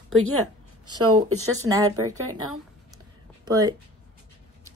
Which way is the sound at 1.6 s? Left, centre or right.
Centre.